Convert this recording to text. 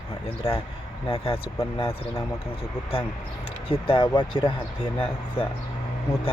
Guhayantrā nāgā supaṇṇā saraṇamakaṃsu buddhaṃ. Jitā vajirahatthena samuddaṃ